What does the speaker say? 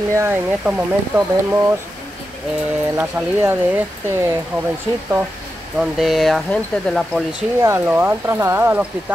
En estos momentos vemos la salida de este jovencito, donde agentes de la policía lo han trasladado al hospital.